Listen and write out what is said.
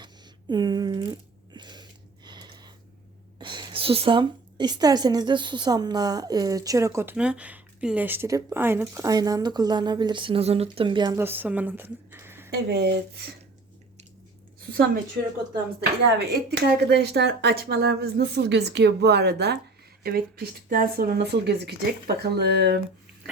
Susam. İsterseniz de susamla çörek otunu birleştirip aynı anda kullanabilirsiniz. Unuttum bir anda susamın adını. Evet. Susam ve çörek otlarımızı da ilave ettik arkadaşlar. Açmalarımız nasıl gözüküyor bu arada? Evet, piştikten sonra nasıl gözükecek bakalım.